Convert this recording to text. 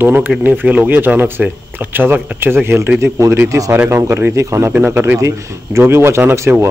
दोनों kidney fail हो गई अचानक से। अच्छे से खेल रही थी, कूद रही थी, सारे काम कर रही थी, खाना पीना कर रही थी, जो भी वो अचानक से हुआ।